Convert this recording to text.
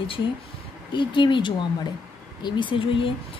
છે એ કેવી જોવા મળે એ વિશે જોઈએ.